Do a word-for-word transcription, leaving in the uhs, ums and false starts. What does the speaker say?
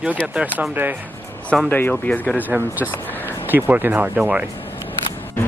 You'll get there someday. Someday you'll be as good as him. Just keep working hard, don't worry.